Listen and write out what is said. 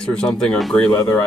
or something, or gray leather.